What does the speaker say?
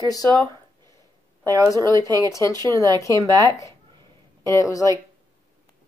Or so. Like, I wasn't really paying attention, and then I came back, and it was like